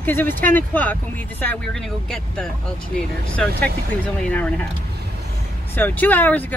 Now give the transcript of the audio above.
Because it was 10 o'clock when we decided we were going to go get the alternator. So technically it was only an hour and a half. So 2 hours ago.